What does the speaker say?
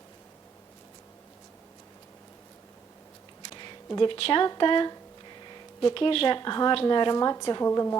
Дівчата, який же гарний аромат цього лимону.